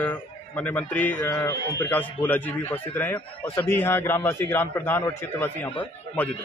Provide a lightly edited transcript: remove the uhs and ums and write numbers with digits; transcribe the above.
माननीय मंत्री ओम प्रकाश गोला जी भी उपस्थित रहे और सभी यहाँ ग्रामवासी, ग्राम प्रधान और क्षेत्रवासी यहाँ पर मौजूद रहे।